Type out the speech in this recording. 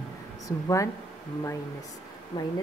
So 1 minus minus.